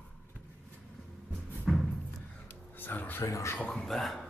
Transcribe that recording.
Seid doch schön erschrocken, wa?